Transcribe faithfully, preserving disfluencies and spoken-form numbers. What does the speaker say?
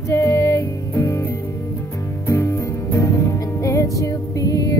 Day, and then she'll be.